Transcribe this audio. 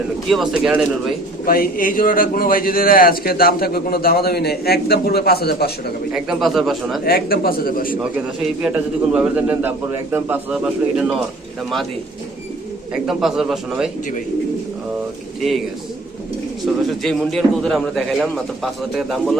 কি অবস্থা গ্যারান্টি ভাই? ভাই এই জোড়াটা কোনো ভাই যদি নেয়, আজকে দাম থাকবে কোনো দামাদামি নেই, একদম পড়বে 5500 টাকা ভাই। একদম 5500 না? একদম 5500। ওকে দর্শক, এই পেয়ারটা যদি কোনো ভাবে নেন দাম পড়বে একদম 5500। এটা নর, এটা মাদি, একদম 5500 না ভাই? জি ভাই। ওকে ঠিক আছে। সো দর্শক, যে মুন্ডিয়ান কবুতর আমরা দেখাইলাম মাত্র 5000 টাকা দাম বললাম।